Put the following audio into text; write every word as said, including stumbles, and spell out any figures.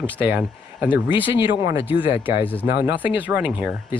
Stand. And the reason you don't want to do that, guys, is now nothing is running here. These